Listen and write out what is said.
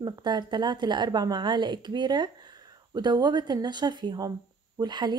مقدار 3 ل 4 معالق كبيرة، ودوبت النشا فيهم والحليب.